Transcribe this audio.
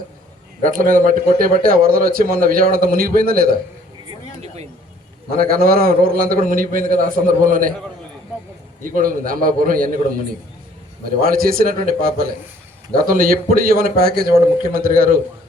గట్ల మీద మట్టి కొట్టే బట్టి ఆ వరదలు వచ్చి మొన్న విజయవాడ అంతా మునిగిపోయిందా లేదా? మన గన్నవరం రూరల్ అంతా కూడా మునిగిపోయింది కదా ఆ సందర్భంలోనే. ఈ కూడా ఉంది, అంబాపురం ఇవన్నీ కూడా మునిగి. మరి వాళ్ళు చేసినటువంటి పాపాలే. గతంలో ఎప్పుడు ఇవ్వని ప్యాకేజ్ వాడు ముఖ్యమంత్రి గారు.